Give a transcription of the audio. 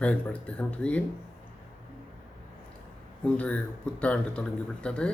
பயன்படுத்துகின்றேன். இன்று புத்தாண்டு தொடங்கிவிட்டது.